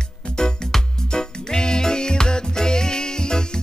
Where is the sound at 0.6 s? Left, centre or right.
Centre.